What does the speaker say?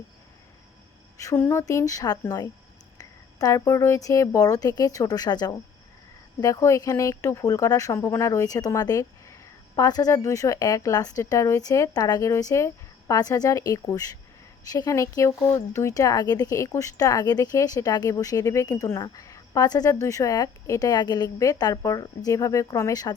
0379। তারপর রয়েছে বড় থেকে ছোট সাজাও। দেখো, এখানে একটু ভুল করার সম্ভাবনা রয়েছে তোমাদের। 5201 লাস্টেরটা রয়েছে, তার আগে রয়েছে 5021। সেখানে কেউ কেউ দুইটা আগে দেখে, 21টা আগে দেখে সেটা আগে বসিয়ে দেবে, কিন্তু না, 5201 এটাই আগে লিখবে, তারপর যেভাবে ক্রমে সাজা।